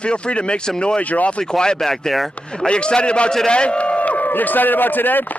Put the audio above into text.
Feel free to make some noise. You're awfully quiet back there. Are you excited about today? You excited about today?